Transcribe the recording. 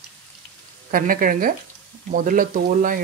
கருணக்கிழங்கு முதல்ல தோல்லாம்.